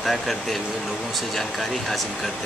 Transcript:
करते हुए लोगों से जानकारी हासिल करते।